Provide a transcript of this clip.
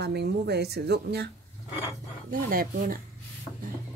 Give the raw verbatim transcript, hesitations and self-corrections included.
Mình mua về sử dụng nha. Rất là đẹp luôn ạ. Đây.